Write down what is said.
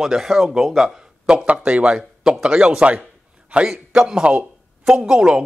我哋香港嘅獨特地位、獨特嘅優勢，喺今後風高浪。